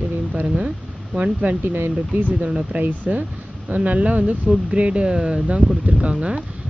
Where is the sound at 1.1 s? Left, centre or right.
Right.